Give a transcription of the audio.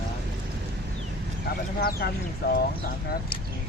ครับเป็นภาพครับ1 2 3ครับ